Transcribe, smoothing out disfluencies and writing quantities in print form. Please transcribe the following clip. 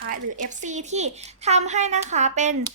หรือ FC ที่ทำให้นะคะเป็น